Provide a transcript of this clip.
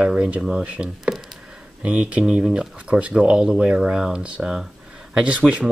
Range of motion. And you can even, of course, go all the way around. So I just wish more.